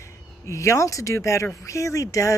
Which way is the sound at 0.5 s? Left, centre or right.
Left.